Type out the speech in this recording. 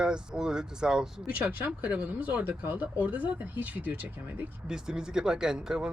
Biraz o da döktü sağ olsun. 3 akşam karavanımız orada kaldı. Orada zaten hiç video çekemedik. Biz temizlik yaparken karavanın